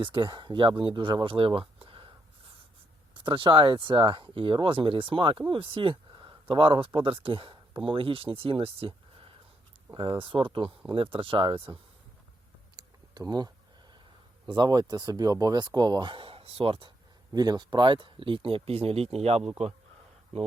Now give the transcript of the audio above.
В яблуні дуже важливо. Втрачається і розмір, і смак. Ну, всі товарогосподарські помологічні цінності сорту, вони втрачаються. Тому заводьте собі обов'язково сорт Williams Pride, літнє, пізньолітнє яблуко. Ну,